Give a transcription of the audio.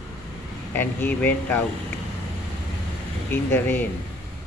And he went out in the rain.